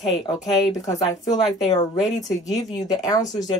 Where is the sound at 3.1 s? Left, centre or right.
Centre.